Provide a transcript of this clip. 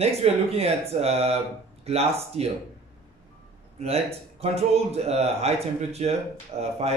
Next, we are looking at Glasteel, right? Controlled high temperature fire.